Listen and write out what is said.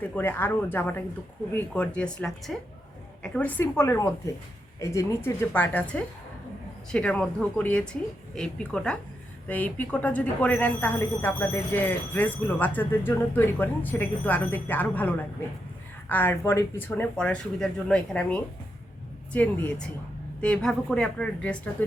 করে আরও জামাটা কিন্তু খুবই গর্জিয়াস লাগছে, একেবারে সিম্পলের মধ্যে। এই যে নিচের যে পার্ট আছে সেটার মধ্যেও করিয়েছি এই পিকোটা। তো এই পিকোটা যদি করে নেন তাহলে কিন্তু আপনাদের যে ড্রেসগুলো বাচ্চাদের জন্য তৈরি করেন সেটা কিন্তু আরও দেখতে আরও ভালো লাগবে। আর বডির পিছনে পরার সুবিধার জন্য এখানে আমি চেন দিয়েছি। তো এভাবে করে আপনার ড্রেসটা তৈরি।